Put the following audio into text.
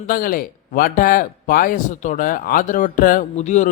சொந்தங்களே, வடை பாயசத்தோட ஆதரவற்ற முதியோர்.